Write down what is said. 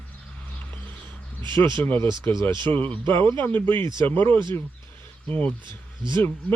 Що ще треба сказати? Що да, вона не боїться морозів. Ну, от,